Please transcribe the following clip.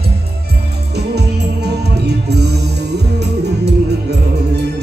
Kuv muaj ib tug hluas nkauj.